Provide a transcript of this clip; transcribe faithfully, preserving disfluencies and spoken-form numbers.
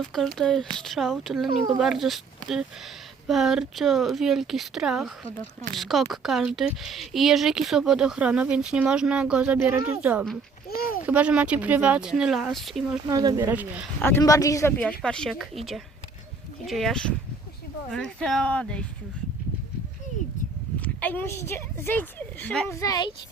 Każdy strzał to dla niego bardzo, st- bardzo wielki strach. Pod ochroną. Skok każdy. I jeżyki są pod ochroną, więc nie można go zabierać z domu. Chyba że macie prywatny las i można zabierać. A tym bardziej zabijać. Patrzcie, jak idzie. Idzie jeż. Może chcę odejść już. Ej, musicie zejdź, Szymon, zejdź.